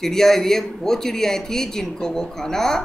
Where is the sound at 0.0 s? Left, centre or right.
Centre.